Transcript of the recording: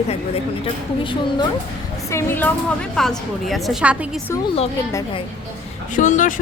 থাকবে। দেখুন, এটা খুবই সুন্দর, সেমি লং হবে, 5 ভরি। আচ্ছা, সাথে কিছু লকেট দেখায় সুন্দর।